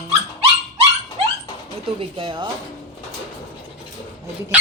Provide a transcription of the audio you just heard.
May tubig kayo? Ay, bigyan.